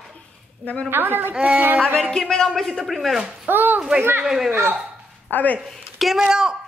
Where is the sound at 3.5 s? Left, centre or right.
Right.